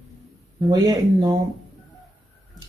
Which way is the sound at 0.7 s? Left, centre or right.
Centre.